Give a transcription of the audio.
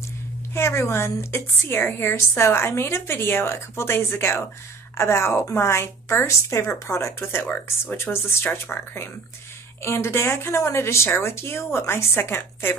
Hey everyone, it's Sierra here. So I made a video a couple days ago about my first favorite product with It Works, which was the stretch mark cream. And today I kind of wanted to share with you what my second favorite